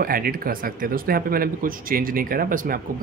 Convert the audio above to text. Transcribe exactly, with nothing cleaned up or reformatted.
Edit कर सकते हैं। दोस्तों यहाँ पे मैंने अभी कुछ चेंज नहीं करा, बस मैं आपको।